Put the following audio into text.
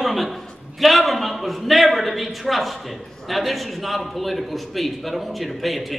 Government was never to be trusted. Now, this is not a political speech, but I want you to pay attention.